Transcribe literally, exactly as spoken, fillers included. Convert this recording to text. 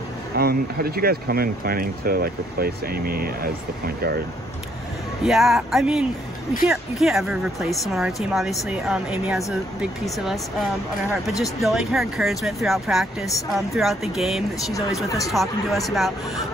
Um, how did you guys come in planning to like replace Amy as the point guard? Yeah, I mean, we can't you can't ever replace someone on our team, obviously. Um, Amy has a big piece of us um, on her heart, but just knowing her encouragement throughout practice, um, throughout the game, that she's always with us, talking to us about